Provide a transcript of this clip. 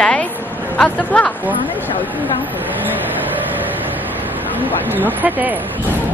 Day of the vlog. Look at this.